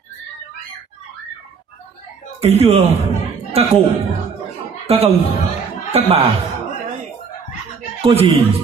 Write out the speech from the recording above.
Kính thưa các cụ, các ông, các bà, cô dì.